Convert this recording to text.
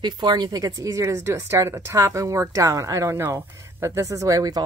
Before and you think it's easier to do it, start at the top and work down. I don't know, but this is the way we've